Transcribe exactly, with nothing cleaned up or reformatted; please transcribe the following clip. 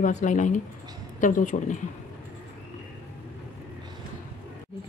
बार सिलाई लाएंगे तब दो छोड़ने हैं।